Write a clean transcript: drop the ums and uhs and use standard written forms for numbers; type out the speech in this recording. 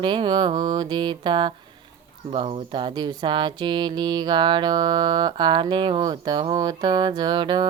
वहू देता. बहुता दिवसाचे लिगाड आले होत होत जड.